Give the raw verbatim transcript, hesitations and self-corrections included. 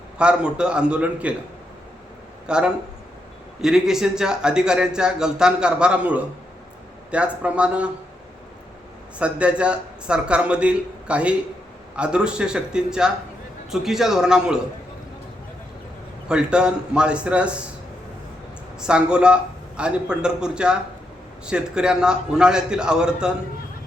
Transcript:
फार मोठं आंदोलन केलं. कारण इरिगेशनच्या अधिकाऱ्यांच्या गलथान कारभारामुळं, त्याचप्रमाणे सध्याच्या सरकारमधील काही अदृश्य शक्तींच्या चुकीच्या धोरणामुळं फलटण, माळशिरस, सांगोला आणि पंढरपूरच्या शेतकऱ्यांना उन्हाळ्यातील आवर्तन.